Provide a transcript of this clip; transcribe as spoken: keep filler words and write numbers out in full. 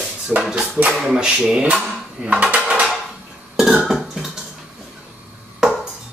So we just put in the machine and.